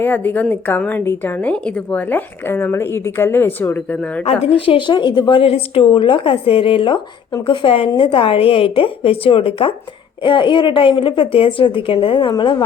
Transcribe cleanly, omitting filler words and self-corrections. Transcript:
അധികം നിൽക്കാൻ വേണ്ടിയിട്ടാണ് ഇതുപോലെ നമ്മൾ ഇടിക്കല്ല് വെച്ച് കൊടുക്കുന്നത്. അതിനുശേഷം ഇതുപോലെ ഒരു സ്റ്റൂളിലോ കസേരയിലോ നമുക്ക് ഫാനിന് താഴെയായിട്ട് വെച്ച് കൊടുക്കാം. ഈ ഒരു ടൈമിൽ പ്രത്യേകം ശ്രദ്ധിക്കേണ്ടത് നമ്മൾ